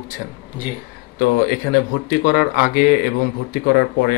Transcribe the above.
ভুগছেন। জি। তো এখানে ভর্তি করার আগে এবং ভর্তি করার পরে।